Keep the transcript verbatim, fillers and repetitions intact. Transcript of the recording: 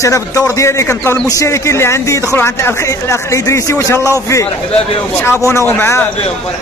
أنا بالدور ديالي كنطلب المشتركين اللي عندي يدخلوا عند الأخ الأخ الادريسي وتهلاو فيه. مرحبا بهم. تابوناو معاه.